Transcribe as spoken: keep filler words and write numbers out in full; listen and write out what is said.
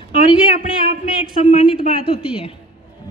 और ये अपने आप में एक सम्मानित बात होती है।